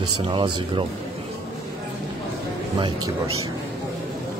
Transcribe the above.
Gde se nalazi grob Majke Božje.